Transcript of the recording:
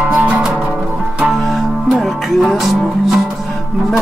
Merry Christmas.